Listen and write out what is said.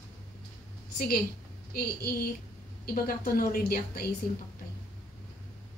Sige. Ibagak to no ready ak ta isimpak pay.